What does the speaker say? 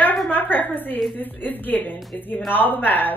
Whatever my preference is, it's giving. It's giving all the vibes.